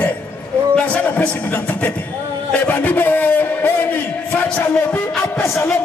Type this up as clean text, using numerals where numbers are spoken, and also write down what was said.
Naza na pièce d'identité te. Ebandi boni? Fatshi alobi apesa.